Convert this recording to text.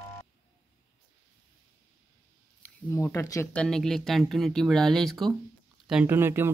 Motor check करने के लिए कंटिन्यूटी में डालें इसको, कंटिन्यूटी में।